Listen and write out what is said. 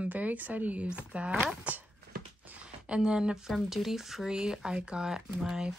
I'm very excited to use that. And then from Duty Free, I got my